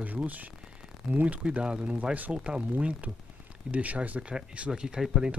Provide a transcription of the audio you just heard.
Ajuste, muito cuidado, não vai soltar muito e deixar isso daqui cair para dentro.